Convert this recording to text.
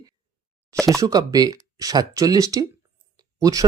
শিশুকাব্যে 47টি, উৎস।